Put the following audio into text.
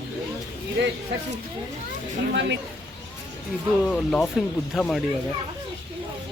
ಇದು ಲಾಫಿಂಗ್ ಬುದ್ಧ ಮಾಡಿದ್ದಾರೆ.